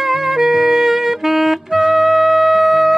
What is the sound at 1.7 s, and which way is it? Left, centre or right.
Music, centre.